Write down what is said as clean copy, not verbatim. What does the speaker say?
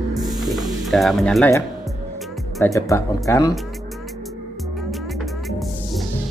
Oke, sudah menyala ya. Kita coba on kan.